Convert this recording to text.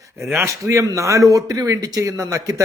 രാഷ്ട്രീയം നാലോട്ടിനു വേണ്ടി ചെയ്യുന്ന നക്കിത്ത.